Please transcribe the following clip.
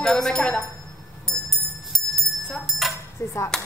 La Macarena. Ça? C'est ça.